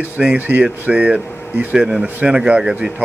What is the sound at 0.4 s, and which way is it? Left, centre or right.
Speech, right.